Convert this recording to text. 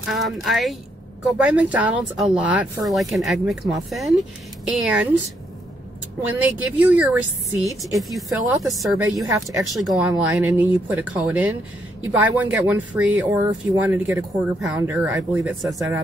I go by McDonald's a lot for like an Egg McMuffin, and when they give you your receipt, if you fill out the survey, you have to actually go online and then you put a code in. You buy one, get one free, or if you wanted to get a quarter pounder, I believe it says that.